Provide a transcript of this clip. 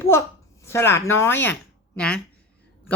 พวกฉลาดน้อยอ่ะนะ